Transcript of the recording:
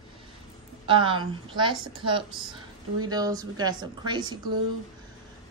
Plastic cups, Doritos. We got some crazy glue.